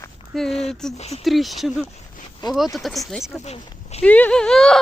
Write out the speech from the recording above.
Тут тріщина. Ого, тут так слизько.